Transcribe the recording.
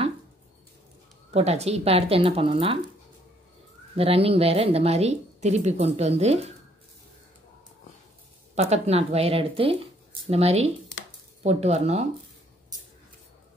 போட்டாச்சு. இப்போ அடுத்து என்ன பண்ணணும்னா இந்த ரன்னிங் வயரை இந்த மாதிரி திருப்பி கொண்டு வந்து பக்கத்து நாட்டு வயரை எடுத்து இந்த மாதிரி போட்டு வரணும்.